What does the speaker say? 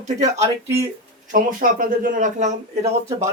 থেকে আরেকটি সমস্যা আপনাদের জন্য রাখলাম, এটা হচ্ছে।